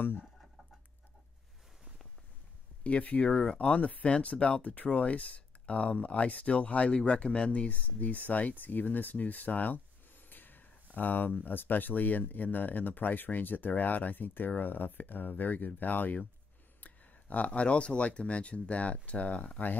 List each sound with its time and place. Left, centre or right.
2.8 s speech: left
3.3 s speech: left
3.6 s speech: left
16.8 s a sound: left
17.5 s speech: left